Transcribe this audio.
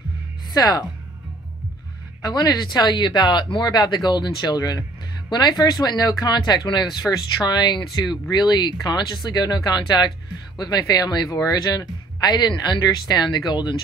So, I wanted to tell you more about the golden children. When I first went no contact, when I was first trying to really consciously go no contact with my family of origin, I didn't understand the golden